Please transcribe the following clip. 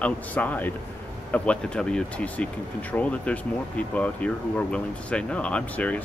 Outside of what the WTC can control, that there's more people out here who are willing to say, no, I'm serious.